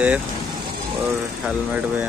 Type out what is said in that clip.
और हेलमेट भी।